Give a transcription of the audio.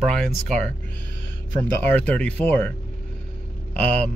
Brian's car from the R34.